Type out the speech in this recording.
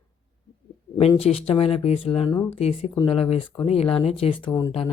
మంచి ఇష్టమైన పీసులను తీసి కుండలో వేసుకొని ఇలానే చేస్తూ ఉంటాను.